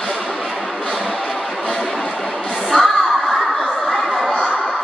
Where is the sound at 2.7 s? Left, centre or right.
Left.